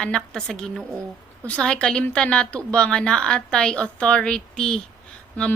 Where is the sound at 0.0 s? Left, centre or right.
Centre.